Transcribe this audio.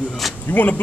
You want to